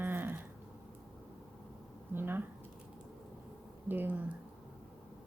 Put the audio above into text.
นี่เนาะ ดึง